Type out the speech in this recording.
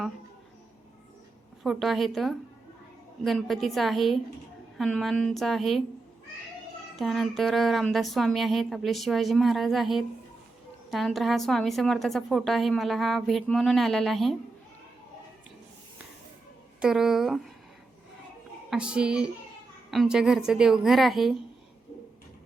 Photo आहेत, गणपतीचा आहे, हनुमानचा आहे, त्यानंतर रामदास स्वामी आहेत, आपले शिवाजी महाराज आहेत. त्यानंतर हा स्वामी समर्थाचा फोटो आहे, मला हा भेट म्हणून आलेला आहे. तर अशी आमच्या घरचं देवघर आहे.